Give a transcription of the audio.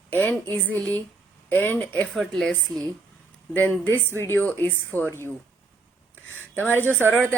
And easily and effortlessly, then this video is for you. તમારે જો સરળતા